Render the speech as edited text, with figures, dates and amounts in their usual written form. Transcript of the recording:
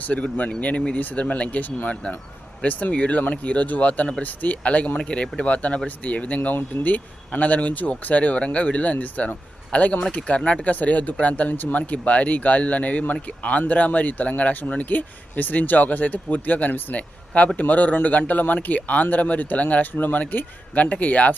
Sir good morning. నేను మీ సిద్ధర్మ లంకేష్ మాట్లాడుతున్నాను. ప్రస్తుతం ఈ వీడియోలో మనకి ఈరోజు వాతావరణ పరిస్థితి, అలాగే మనకి రేపటి వాతావరణ పరిస్థితి ఏ విధంగా ఉంటుంది అన్న దాని గురించి ఒకసారి వివరంగా వీడియోలో అందిస్తాను. అలాగే మనకి కర్ణాటక సరిహద్దు ప్రాంతాల నుంచి మనకి భారీ గాలులు అనేవి మనకి ఆంధ్ర మరియు తెలంగాణ రాష్ట్రంలోనికి విసిరించే అవకాశం అయితే పూర్తిగా కనిపిస్తున్నాయి. కాబట్టి మరో 2 గంటల్లో మనకి ఆంధ్ర మరియు తెలంగాణ రాష్ట్రంలో మనకి గంటకి 50